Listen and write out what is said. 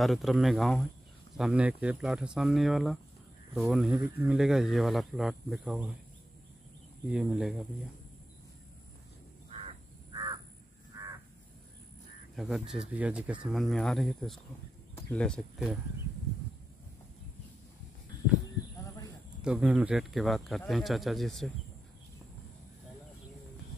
चारों तरफ में गांव है। सामने एक ये प्लाट है, सामने ये वाला, पर वो नहीं मिलेगा, ये वाला प्लाट बिका हुआ है, ये मिलेगा भैया। अगर जिस भैया जी के समझ में आ रही है तो इसको ले सकते हो। तो अभी हम रेट की बात करते हैं चाचा जी से।